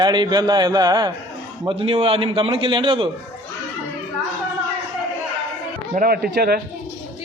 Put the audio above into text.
ಬ್ಯಾಳಿ ಬೆಲ್ಲ ಎಲ್ಲ. ಮತ್ತು ನೀವು ನಿಮ್ಮ ಗಮನಕ್ಕಿಲ್ಲ ಏನ್ರಿ ಅದು ಮೇಡಮ್ ಟೀಚರ್?